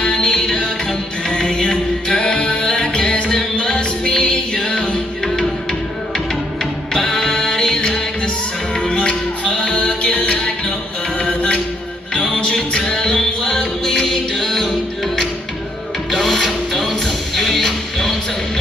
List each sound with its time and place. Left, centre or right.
0.0 s music: left
8.7 s music: left; by 14.7 s centre
16.1 s music: centre